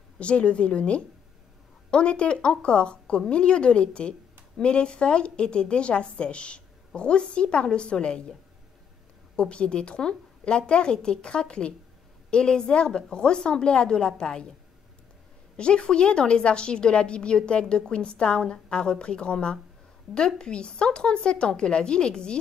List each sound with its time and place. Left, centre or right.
0.2 s a woman's voice: left
9.4 s a woman's voice: centre
15.5 s a woman's voice: centre